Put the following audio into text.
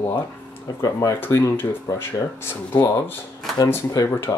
Lot. I've got my cleaning toothbrush here, some gloves, and some paper towels.